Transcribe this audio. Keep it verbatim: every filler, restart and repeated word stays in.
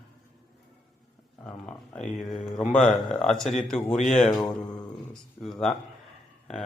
ஆமாம், இது ரொம்ப ஆச்சரியத்துக்குரிய ஒரு இதுதான்.